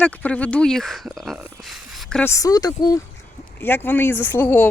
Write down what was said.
Так приведу їх в красу таку, як вони і заслуговують.